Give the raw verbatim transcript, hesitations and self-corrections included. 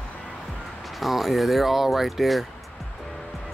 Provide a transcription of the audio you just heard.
Oh, yeah, they're all right there.